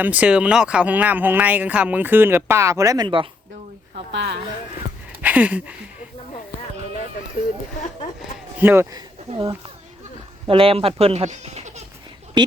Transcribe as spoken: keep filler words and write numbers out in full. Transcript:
ำเชิมเนาะเข้าห้องน้ำห้องในกลางค่ำกลางคืนกับป่าพอแล้วแม่นบ่ โดยเขาป่า โดยเออแรมผัดเพิ่นผัด ปิด